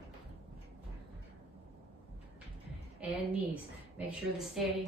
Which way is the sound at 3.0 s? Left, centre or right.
Centre.